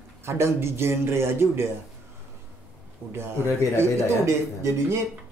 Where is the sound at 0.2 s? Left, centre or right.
Right.